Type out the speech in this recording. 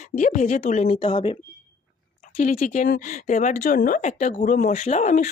দিয়ে ভেজে তুলে নিতে হবে। চিলি চিকেন দেওয়ার জন্য একটা গুঁড়ো মশলাও আমি।